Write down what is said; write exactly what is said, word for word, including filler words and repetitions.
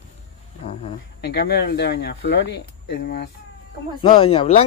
Ajá. En cambio el de Doña Flori es más. ¿Cómo así? No, Doña Blanca.